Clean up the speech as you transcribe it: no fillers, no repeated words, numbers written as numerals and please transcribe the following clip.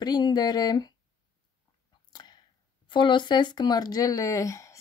prindere. Folosesc mărgele.